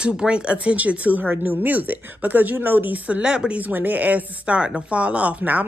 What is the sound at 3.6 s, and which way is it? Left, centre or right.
Speech, right.